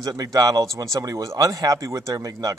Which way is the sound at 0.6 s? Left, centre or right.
Right.